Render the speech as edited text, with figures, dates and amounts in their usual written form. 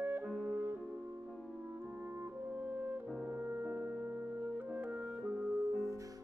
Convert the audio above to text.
(no speech)